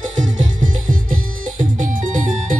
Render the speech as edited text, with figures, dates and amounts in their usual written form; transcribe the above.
(no speech)